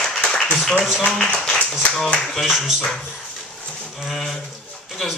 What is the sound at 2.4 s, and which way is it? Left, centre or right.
Speech, centre.